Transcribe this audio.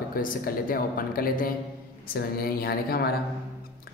इसे कर लेते हैं, ओपन कर लेते हैं। इसे मैंने यहाँ लिखा हमारा।